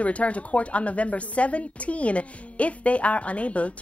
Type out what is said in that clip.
To return to court on November 17 if they are unable to.